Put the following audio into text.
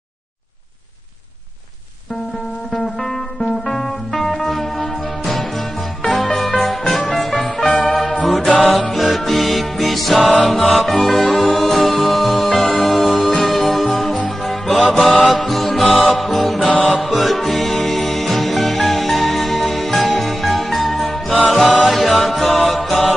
Budak leutik bisa ngapung, babaku ngapung na peuting, ngalayang ka.